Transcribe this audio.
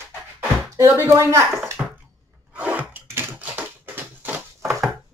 It'll be going next.